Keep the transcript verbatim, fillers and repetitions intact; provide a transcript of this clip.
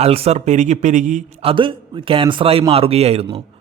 Ulcer പെരുകി പെരുകി അത് ക്യാൻസറായി മാറുകയായിരുന്നു.